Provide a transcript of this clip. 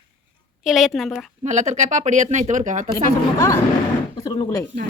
हिला येत नाही बघा. मला तर काय पापड येत नाही बरं का आता सांग. पसरू नका, पसरू नको लय. नाही.